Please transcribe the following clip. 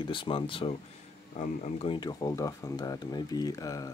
This month, so I'm going to hold off on that. Maybe.